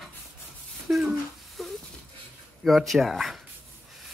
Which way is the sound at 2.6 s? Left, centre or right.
Centre.